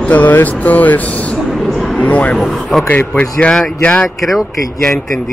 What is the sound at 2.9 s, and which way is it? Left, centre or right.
Speech, centre.